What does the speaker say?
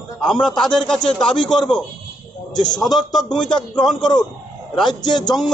আমরা তাদের কাছে দাবি করব যে সদর্থক ভূমিকা গ্রহণ করুন। রাজ্যে জঙ্গল।